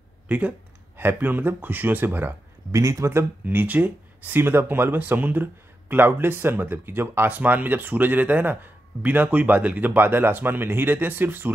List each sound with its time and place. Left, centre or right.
0.3 s speech: centre
2.7 s speech: right
3.4 s speech: right